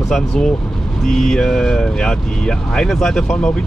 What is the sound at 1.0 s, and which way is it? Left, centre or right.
Speech, centre.